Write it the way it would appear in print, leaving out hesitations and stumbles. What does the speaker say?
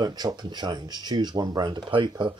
Don't chop and change. Choose one brand of paper.